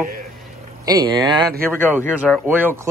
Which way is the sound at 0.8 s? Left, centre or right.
Centre.